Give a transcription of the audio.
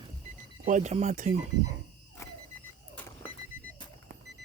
กว่าจะมาถึง